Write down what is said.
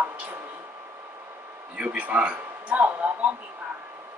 Will kill me. You'll be fine. No, I won't be fine.